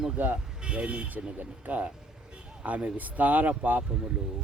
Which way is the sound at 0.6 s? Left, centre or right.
Right.